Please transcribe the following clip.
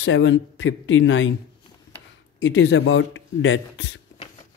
759. It is about death.